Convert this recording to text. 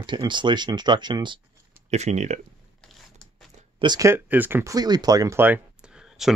To installation instructions if you need it. This kit is completely plug and play, so